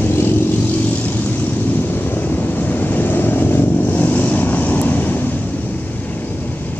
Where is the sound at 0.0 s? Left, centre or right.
Left.